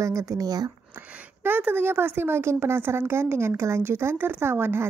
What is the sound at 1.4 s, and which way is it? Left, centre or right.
A woman's voice, right.